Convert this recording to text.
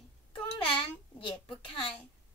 工人也不開。